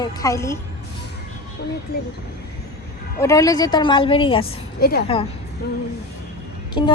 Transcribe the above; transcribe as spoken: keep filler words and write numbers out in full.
খাইলি। অনেক লেবু। ওটা হলো যে তোর মালবেরি গাছ। এটা? হ্যাঁ, কিন্তু।